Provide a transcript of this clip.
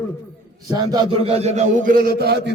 शांतादुर्गा जेन्ना उग्र जाता ती.